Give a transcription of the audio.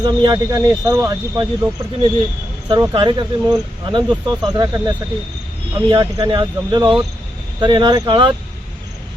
आम्ही या ठिकाणी सर्व आजीपाजी लोकप्रतिनिधी, सर्व कार्यकर्ते मिळून आनंदोत्सव साजरा करण्यासाठी आम्ही या ठिकाणी आज जमलेलो आहोत. तर येणाऱ्या काळात.